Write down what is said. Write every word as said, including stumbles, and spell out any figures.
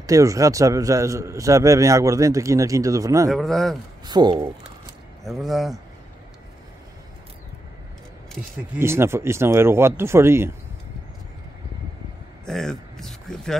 Até os ratos já, já, já bebem aguardente aqui na Quinta do Fernando. É verdade. Fogo. É verdade. Isto aqui... Isto não, foi, isto não era o rato do Faria. É,